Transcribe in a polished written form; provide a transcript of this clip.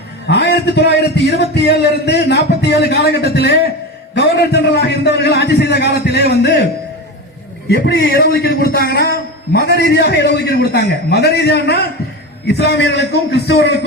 1927 இருந்து 47 காலகட்டத்திலே கவர்னர் ஜெனரலாக இருந்தவர்கள் ஆட்சி செய்த காலத்திலே வந்து எப்படி இடஒதுக்கீடு கொடுத்தாங்கன்னா மத ரீதியாக இடஒதுக்கீடு கொடுத்தாங்க. மத ரீதியானா இஸ்லாமியர்களுக்கும் கிறிஸ்தவர்களுக்கும்.